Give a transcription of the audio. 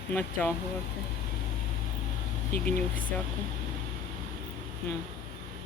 Натягувати. Фігню всяку. Ну.